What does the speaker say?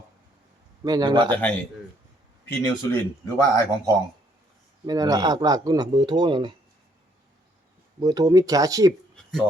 แม่นหยัง หรือว่าจะให้พี่นิวสุรินทร์หรือว่าไอ้ของพอง แม่นหยังล่ะ อากลากอยู่น่ะ เบอร์โทรหยังนี่ เบอร์โทรมิจฉาชีพ